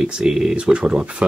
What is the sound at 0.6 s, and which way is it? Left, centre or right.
Speech, right.